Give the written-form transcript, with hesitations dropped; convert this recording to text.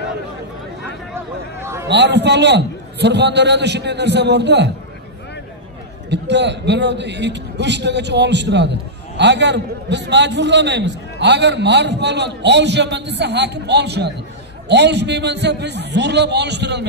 Ma'ruf polvon, Surxondaryoda shunday narsa borda. Bitta birovni 2 uchtagacha olishtiradi. Agar biz majburlamaymiz. Agar Ma'ruf polvon olishaman desa, hakim olishadi. Olishmayman desa, biz zo'rlab olishtirolmaymiz.